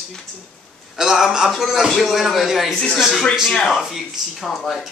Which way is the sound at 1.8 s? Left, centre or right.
Centre.